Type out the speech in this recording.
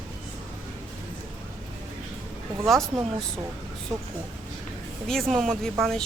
У власному соку. Візьмемо дві баночки.